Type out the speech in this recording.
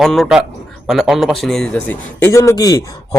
অন্যটা মানে অন্য পাশে নিয়ে যেতেছি। এই জন্য কি?